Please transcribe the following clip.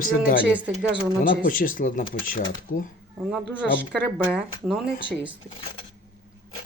Далі. Не чистить, де ж вона Вона чистить? почистила на початку. Вона дуже шкребе, але не чистить.